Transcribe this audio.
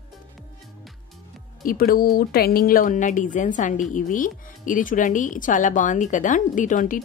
ఇప్పుడు ట్రెండింగ్లో ఉన్న డిజైన్స్ అండి ఇవి. ఇది చూడండి, చాలా బాగుంది కదా. ఇది 20.